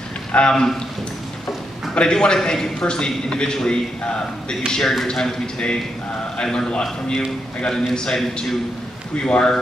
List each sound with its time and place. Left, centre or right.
0.3 s a man's voice: left
2.0 s a man's voice: left
9.2 s a man's voice: left